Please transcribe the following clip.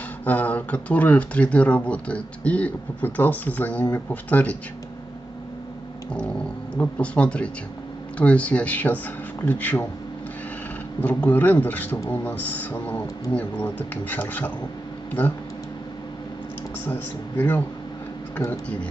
Которые в 3D работают, и попытался за ними повторить. Вот посмотрите. То есть я сейчас включу другой рендер, чтобы у нас оно не было таким шершавым, да? Кстати, берем, скажем, Eevee.